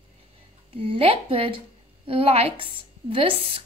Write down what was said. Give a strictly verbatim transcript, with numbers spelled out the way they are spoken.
Leopard likes the